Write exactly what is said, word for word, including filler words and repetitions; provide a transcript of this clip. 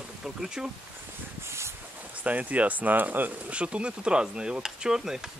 Прокручу, станет ясно. Шатуны тут разные. Вот черный.